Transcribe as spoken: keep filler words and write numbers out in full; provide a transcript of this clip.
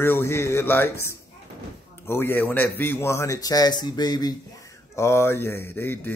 Real headlights. Oh yeah, on that V one hundred chassis, baby. Oh yeah, they did.